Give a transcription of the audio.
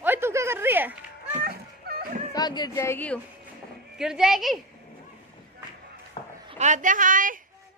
ओए तू क्या कर रही है? सा गिर जाएगी, वो गिर जाएगी। आते हाय।